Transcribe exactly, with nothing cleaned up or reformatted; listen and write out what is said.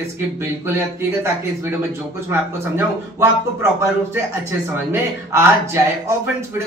Skip बिल्कुल मत कीजिएगा, ताकि इस वीडियो में जो कुछ मैं आपको समझाऊं वो आपको प्रॉपर रूप से अच्छे समझ में आ जाए। और फ्रेंड्स, वीडियो।